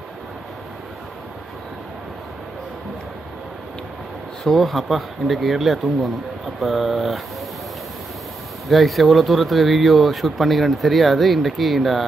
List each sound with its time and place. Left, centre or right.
4.5 s speech: centre
8.6 s speech: centre